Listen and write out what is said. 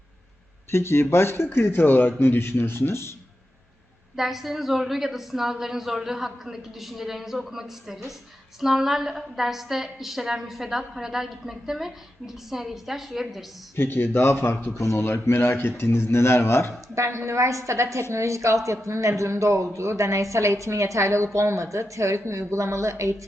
Peki başka kriter olarak ne düşünürsünüz? Derslerin zorluğu ya da sınavların zorluğu hakkındaki düşüncelerinizi okumak isteriz. Sınavlarla derste işlenen müfredat paralel gitmekte mi? Bilgisayara ihtiyaç duyabiliriz. Peki daha farklı konu olarak merak ettiğiniz neler var? Ben üniversitede teknolojik altyapının ne durumda olduğu, deneysel eğitimin yeterli olup olmadığı, teorik mi uygulamalı eğitim.